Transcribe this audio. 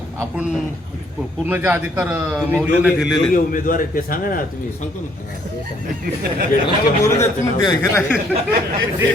आपण पूर्ण जे अधिकार तुम्ही माऊलींना दिलेले दोघे उमेदवार आहेत ते सांगा ना तुम्ही. सांगतो ना. हा, ते सांगा. मला बोलू द्या तुम्ही, हे नाही.